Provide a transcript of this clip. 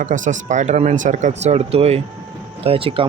कसा स्पायडरमॅन सारखा चढतोय त्याची.